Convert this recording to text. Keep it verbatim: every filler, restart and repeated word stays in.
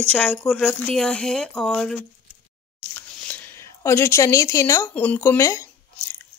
चाय को रख दिया है और और जो चने थे ना उनको मैं।